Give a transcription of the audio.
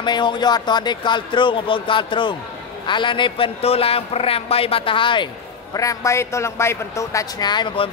មេហងយកអត់តនេះកលទ្រូងបងប្អូនកលទ្រូងឥឡូវនេះពិន្ទុឡើង8បាត់ទៅហើយ8-3ពិន្ទុដាច់ឆ្ងាយបងប្អូន។